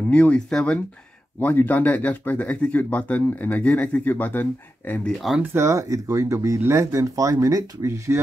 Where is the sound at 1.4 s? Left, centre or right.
Left.